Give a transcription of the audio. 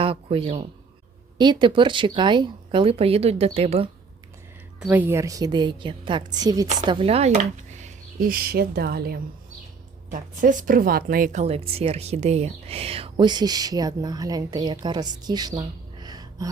Дякую. І тепер чекай, коли поїдуть до тебе твої орхідейки. Так, ці відставляю і ще далі. Так, це з приватної колекції орхідеї. Ось іще одна, гляньте, яка розкішна.